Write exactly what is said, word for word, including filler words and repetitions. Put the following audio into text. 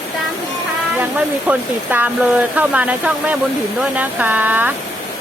ตามถึงค่ะ ยังไม่มีคนติดตามเลยเข้ามาในช่องแม่บุญถิ่นด้วยนะคะ